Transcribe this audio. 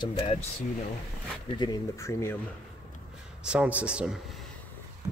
Badge, so you know you're getting the premium sound system.